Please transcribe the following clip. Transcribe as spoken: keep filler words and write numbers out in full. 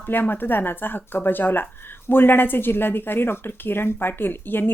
आपल्या मतदानाचा हक्क बजावला. बुलढाण्याचे जिल्हाधिकारी डॉक्टर किरण पाटील यांनी.